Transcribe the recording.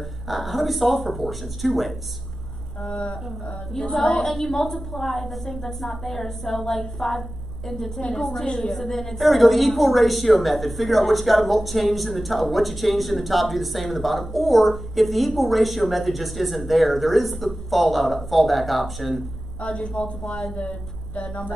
How do we solve proportions? Two ways. You go and you multiply the thing that's not there. So like 5 into 10 is 2. So then it's There we go, the equal ratio method. Figure out what you got to change in the top, what you changed in the top, do the same in the bottom. Or if the equal ratio method just isn't there, there is the fallback option. Just multiply the number.